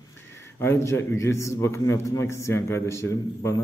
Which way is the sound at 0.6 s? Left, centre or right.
Centre.